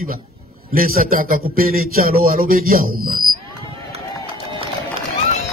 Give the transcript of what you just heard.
Lesa takakupele icalo walobe lyauma.